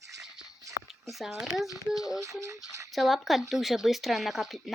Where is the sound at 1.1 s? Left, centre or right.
Centre.